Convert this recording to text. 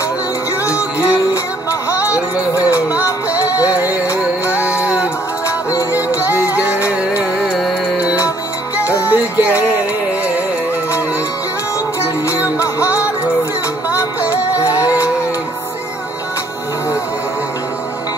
Only you can heal my heart and my heart, my pain. Love me again. Love me again. Only you can heal my heart and feel my pain. My pain.